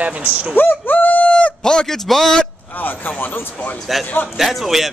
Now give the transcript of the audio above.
Have in store. Woot woot! Pockets bought! Oh, come on, don't spoil it. That's what we have.